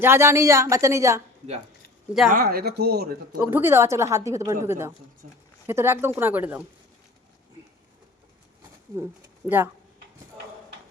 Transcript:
যা যা, নিয়ে যা, বাচ্চা নিয়ে যা। যা। যা। হ্যাঁ, এটা তোর, এটা তোর। ওকে ঢুকিয়ে দাও, বাচ্চাগুলো হাত দিয়ে ভেতরে ঢুকে দাও। চল, চল, চল। ভেতরে একদম কোনা করে দাও। যা।